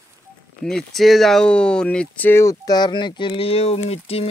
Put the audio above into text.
नीचे जाओ, नीचे उतारने के लिए वो मिट्टी में।